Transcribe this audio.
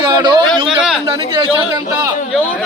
నువ్వు చెప్పిన దానికి వేసేది ఎంత?